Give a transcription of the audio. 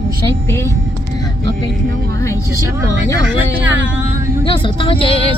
Sai bé ở bên nó ngoài chỉ bỏ nhau nhau sợ tao chơi.